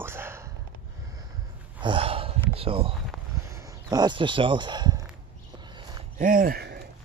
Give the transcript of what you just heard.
So that's the south. And